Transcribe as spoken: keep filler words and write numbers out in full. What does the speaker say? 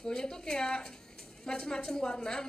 Baunya tuh kayak macem-macem warna.